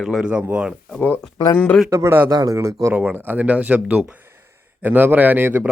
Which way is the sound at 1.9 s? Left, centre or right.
Right.